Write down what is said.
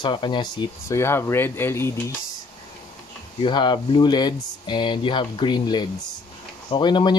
Sa kanyang seat. So you have red LEDs, you have blue LEDs, and you have green LEDs. Okay naman.